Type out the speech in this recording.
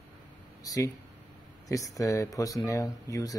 See, this is the personnel user.